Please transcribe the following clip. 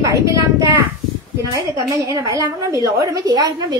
75k. Chị nào lấy thì comment nhà em là 75, nó bị lỗi rồi mấy chị ơi, nó bị.